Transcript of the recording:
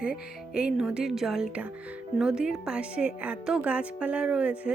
এই নদীর জলটা। নদীর পাশে এত গাছপালা রয়েছে।